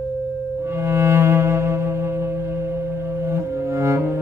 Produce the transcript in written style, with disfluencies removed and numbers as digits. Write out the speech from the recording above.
(no speech)